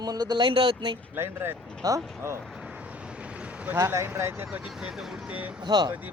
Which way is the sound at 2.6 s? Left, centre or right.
Right.